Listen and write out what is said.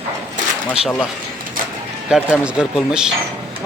Maşallah. Tertemiz kırpılmış.